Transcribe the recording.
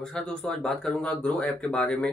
नमस्कार दोस्तों, आज बात करूंगा ग्रो ऐप के बारे में।